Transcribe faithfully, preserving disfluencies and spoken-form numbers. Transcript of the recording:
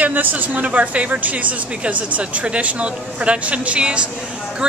And this is one of our favorite cheeses because it's a traditional production cheese.